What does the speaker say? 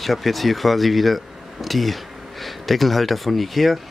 Ich habe jetzt hier quasi wieder die Deckelhalter von Ikea.